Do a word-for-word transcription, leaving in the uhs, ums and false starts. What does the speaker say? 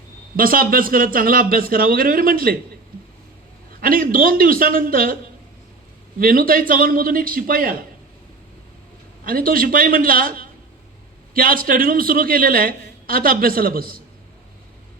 बसा अभ्यास करत, चांगला अभ्यास करा वगैरे वगैरे म्हटले. आणि दोन दिवसानंतर वेणुताई चव्हाणमधून एक शिपाई आला आणि तो शिपाई म्हटला की आज स्टडी रूम सुरू केलेला आहे, आता अभ्यासाला बस.